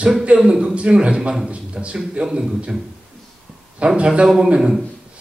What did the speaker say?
쓸데없는 걱정을 하지 말라는 뜻입니다. 쓸데없는 걱정. 사람 살다가 보면은.